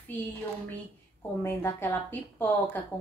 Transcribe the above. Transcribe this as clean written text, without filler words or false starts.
Filme, comendo aquela pipoca com